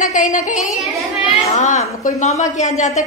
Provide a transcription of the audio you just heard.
कहीं ना कहीं। हाँ, कोई मामा के यहाँ जाता है।